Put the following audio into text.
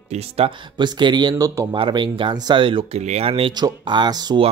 Pues queriendo tomar venganza de lo que le han hecho a su